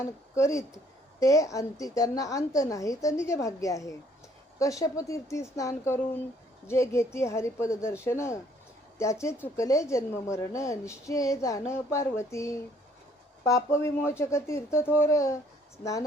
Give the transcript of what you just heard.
करीत ते अंती त्यांना अंत नाही, तर निजभाग्य आहे. कश्यप तीर्थी स्नान करून जे घेती हरिपद दर्शन, त्याचे चुकले जन्म मरण निश्चय जाण पार्वती. पापविमोचक तीर्थ थोर स्नान.